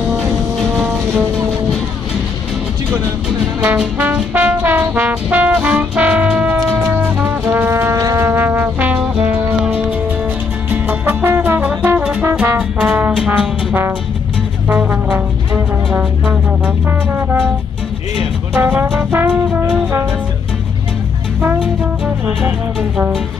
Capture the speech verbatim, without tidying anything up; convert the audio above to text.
Un chico nos dejó una naranja.